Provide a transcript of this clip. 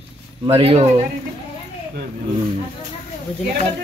మరియు.